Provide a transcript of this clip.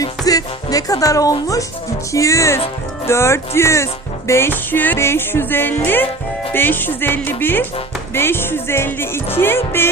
Birikti. Ne kadar olmuş? 200, 400, 500, 550, 551, 552,